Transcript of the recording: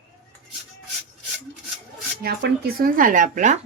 हे आपण किसून झालं आपला.